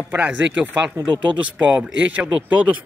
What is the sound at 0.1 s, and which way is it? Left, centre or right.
Speech, right.